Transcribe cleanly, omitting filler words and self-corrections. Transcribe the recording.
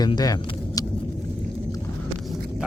근데.